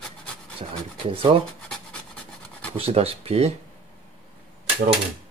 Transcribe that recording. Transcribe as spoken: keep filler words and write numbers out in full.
자, 이렇게 해서 보시다시피 여러분.